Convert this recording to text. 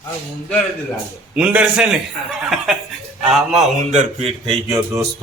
આ ઉંદર જ લાગે. ઉંદર છે ને, આમાં ઉંદર ફીટ થઈ ગયો દોસ્તો.